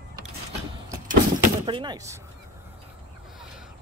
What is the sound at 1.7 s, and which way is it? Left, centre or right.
Speech, centre.